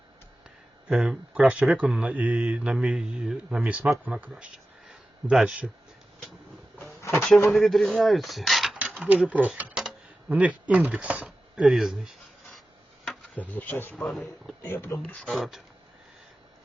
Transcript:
Краще виконана і на мій смак вона краще. Далі. А чим вони відрізняються? Дуже просто. У них індекс різний. Так, запчасть падає, я прям буду шукати.